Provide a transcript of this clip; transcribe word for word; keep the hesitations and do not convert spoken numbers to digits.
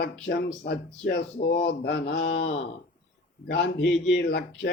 లక్ష్యం సత్యశోధన. గాంధీజీ లక్ష్యం.